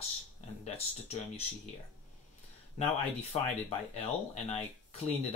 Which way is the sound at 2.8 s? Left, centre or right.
Centre.